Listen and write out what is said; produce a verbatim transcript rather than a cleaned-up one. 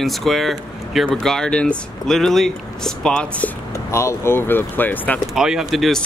Square, Yerba Gardens, literally spots all over the place. That's all you have to do is